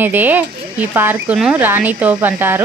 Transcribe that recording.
ఇదే ఈ పార్కును రాణి తోప్ అంటారు.